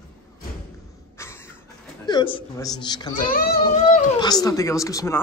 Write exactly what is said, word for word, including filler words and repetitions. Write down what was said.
Yes. Ich weiß nicht, kann sein. Du Bastard, Digga, was gibst du mir?